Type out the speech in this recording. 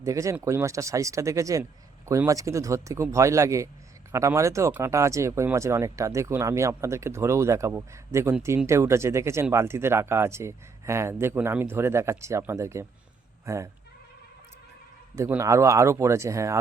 দেখেছেন কই মাছটার সাইজটা দেখেছেন? কই মাছ কিন্তু ধরতে খুব ভয় লাগে, কাঁটা মারে তো, কাঁটা আছে কই মাছের অনেকটা। দেখুন আমি আপনাদেরকে ধরেও দেখাবো। দেখুন তিনটে উঠেছে, দেখেছেন? বালতিতে রাখা আছে। হ্যাঁ দেখুন আমি ধরে দেখাচ্ছি আপনাদেরকে। হ্যাঁ দেখুন আরও পড়েছে। হ্যাঁ।